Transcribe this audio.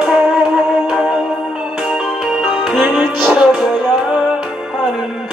잊혀져야 하는.